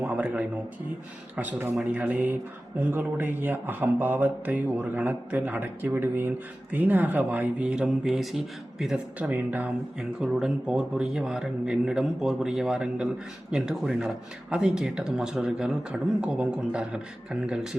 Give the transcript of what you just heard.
அவர்களை நோக்கி, அசுரமணிகளே, உங்களுடைய அகம்பாவத்தை ஒரு கணத்தில் அடக்கிவிடுவேன். வீணாக வாய்வீரம் பேசி பிதற்ற வேண்டாம். எங்களுடன் போர் புரிய வாருங்கள், என்னிடம் போர் புரிய வாருங்கள் என்று கூறினார். அதை கேட்டதும் அசுரர்கள் கடும் கோபம் கொண்டார்கள். கண்கள்.